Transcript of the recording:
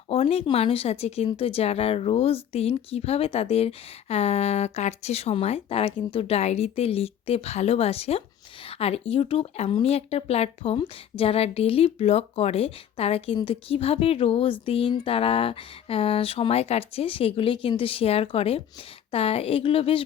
অনেক মানুষ আছে কিন্তু যারা রোজ দিন কিভাবে তাদের কাটছে সময়, তারা কিন্তু ডায়েরিতে লিখতে ভালোবাসে। আর ইউটিউব এমনই একটা প্ল্যাটফর্ম, যারা ডেলি ব্লগ করে তারা কিন্তু কিভাবে রোজ দিন তারা সময় কাটছে সেগুলোই কিন্তু শেয়ার করে। তা এগুলো বেশ।